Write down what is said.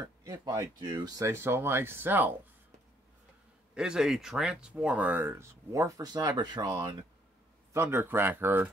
If I do say so myself, is a Transformers War for Cybertron Thundercracker.